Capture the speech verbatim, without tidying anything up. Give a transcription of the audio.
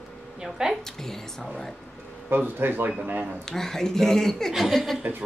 You okay? Yeah, it's all right. Suppose it tastes like bananas. Yeah. It's